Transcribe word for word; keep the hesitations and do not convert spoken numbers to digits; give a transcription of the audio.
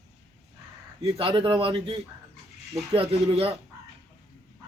ఈ కార్యక్రమానికి ముఖ్య అతిథులుగా.